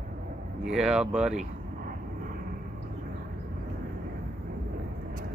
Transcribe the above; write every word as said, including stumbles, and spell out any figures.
Yeah, buddy.